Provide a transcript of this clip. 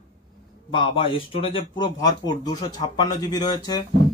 বাবা, স্টোরেজে পুরো ভরপুর, 256 জিবি রয়েছে।